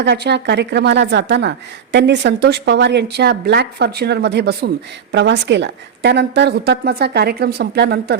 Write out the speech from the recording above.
विभागाच्या कार्यक्रमाला जाताना त्यांनी संतोष पवार यांच्या ब्लॅक फॉर्च्युनरमध्ये बसून प्रवास केला. त्यानंतर हुतात्माचा कार्यक्रम संपल्यानंतर.